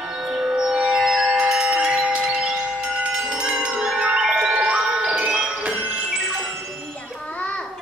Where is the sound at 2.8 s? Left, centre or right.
Right.